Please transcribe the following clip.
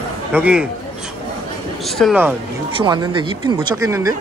여기 스텔라 6층 왔는데 이핀 못 찾겠는데?